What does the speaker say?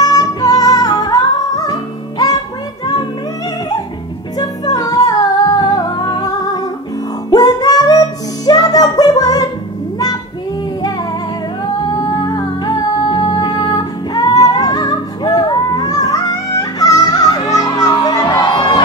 And we don't mean to fall. Without each other, we would not be at all.